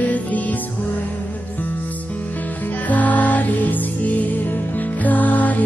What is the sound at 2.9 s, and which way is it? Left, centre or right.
Music, left.